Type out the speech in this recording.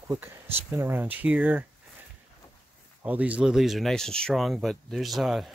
Quick spin around here. All these lilies are nice and strong, but there's